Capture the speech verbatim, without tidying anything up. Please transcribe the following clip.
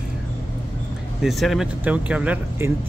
Necesariamente tengo que hablar en